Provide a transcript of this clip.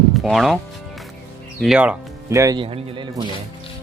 પોણો. લેવડો, લે જી, હળી લઈ લે, કોણ લે?